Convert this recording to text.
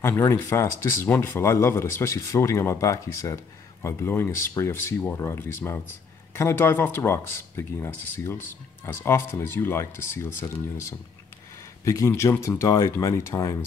"I'm learning fast. This is wonderful. I love it, especially floating on my back," he said, while blowing a spray of seawater out of his mouth. "Can I dive off the rocks?" Pegeen asked the seals. "As often as you like," the seals said in unison. Pegeen jumped and dived many times.